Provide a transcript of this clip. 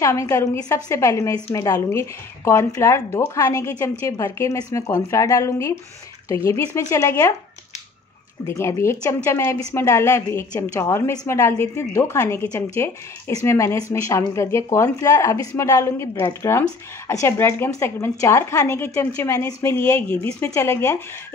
शामिल करूँगी। सबसे पहले मैं इसमें डालूँगी कॉर्नफ्लावर, 2 खाने के चमचे भर के मैं इसमें कॉर्नफ्लावर डालूँगी। तो ये भी इसमें चला गया। देखिए अभी एक चमचा मैंने अभी इसमें डाला है, अभी एक चमचा और मैं इसमें डाल देती हूँ। 2 खाने के चमचे इसमें मैंने इसमें शामिल कर दिया कॉर्नफ्लावर। अब इसमें डालूंगी ब्रेड क्रम्स। अच्छा, ब्रेड क्रम्स तकरीबन 4 खाने के चमचे मैंने इसमें लिए, ये भी इसमें चला गया।